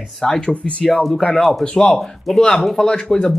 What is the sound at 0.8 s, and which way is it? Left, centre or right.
Speech, centre.